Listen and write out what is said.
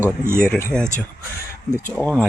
건 이해를 해야죠. 근데 조금.